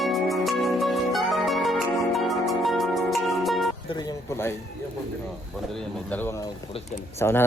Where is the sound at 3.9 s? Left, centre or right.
Centre.